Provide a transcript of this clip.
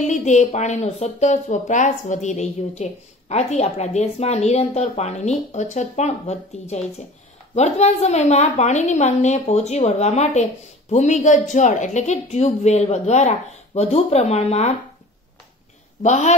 લીધે પાણીનો સતત વપરાશ વધી રહ્યો છે. આથી આપણા દેશમાં નિરંતર પાણીની અછત પણ વધતી જાય છે. વર્તમાન સમયમાં પાણીની માંગને પહોંચી વળવા માટે ભૂમિગત જળ એટલે કે ટ્યુબવેલ દ્વારા વધુ પ્રમાણમાં બહાર.